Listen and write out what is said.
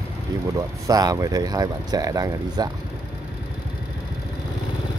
Đi một đoạn xa mới thấy hai bạn trẻ đang đi dạo.